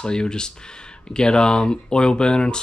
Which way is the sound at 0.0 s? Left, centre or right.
Left.